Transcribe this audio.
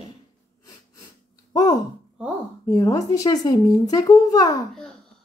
Oh, miros niște semințe cumva.